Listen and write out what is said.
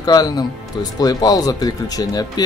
Вертикальным, то есть play, пауза, переключение.